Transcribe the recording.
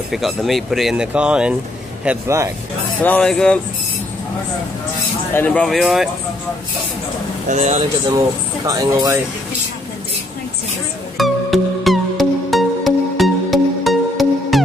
Pick up the meat, put it in the car and head back. Assalamu alaikum. And brother, you alright? And then I look at them all cutting away.